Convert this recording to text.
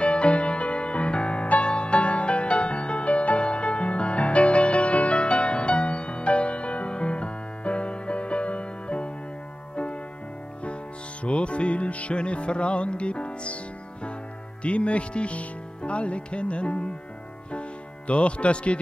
So viel schöne Frauen gibt's, die möcht ich alle kennen. Doch das geht